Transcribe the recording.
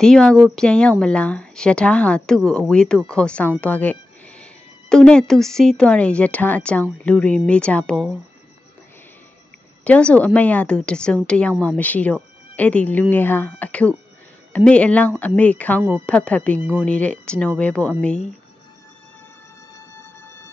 ဒီရွာကိုပြန်ရောက်မလား ယထာဟာသူ့ကိုအဝေးသို့ခေါ်ဆောင်သွားခဲ့။ သူနဲ့သူစီးသွားတဲ့ယထာအကြောင်းလူတွေမေးကြပေါ်။ ပြောဆိုအမှတ်ရသူတစုံတယောက်မှမရှိတော့ အဲ့ဒီလူငယ်ဟာအခုအမေအလောင်းအမေခေါင်းကိုဖက်ဖက်ပြီးငိုနေတဲ့ကျွန်တော်ပဲပေါ့အမေ။